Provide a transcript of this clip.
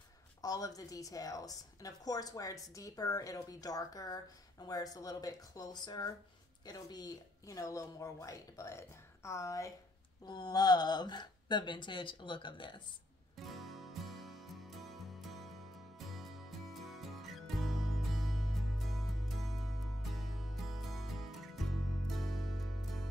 All of the details. And of course, where it's deeper, it'll be darker, and where it's a little bit closer, it'll be, you know, a little more white. But I love the vintage look of this.